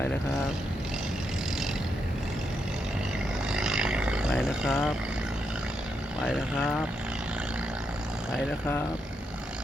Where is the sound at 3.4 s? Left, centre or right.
Centre.